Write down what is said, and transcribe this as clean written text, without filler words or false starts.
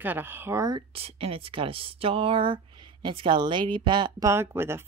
Got a heart, and it's got a star, and it's got a ladybug with a